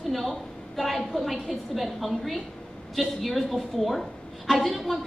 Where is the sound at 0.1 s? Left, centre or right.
Centre.